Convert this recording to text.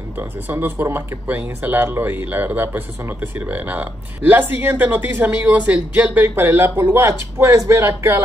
Entonces son dos formas que pueden instalarlo y la verdad pues eso no te sirve de nada. La siguiente noticia, amigos, el jailbreak para el Apple Watch. Puedes ver acá.